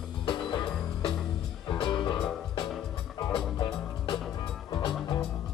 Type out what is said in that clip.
(no speech)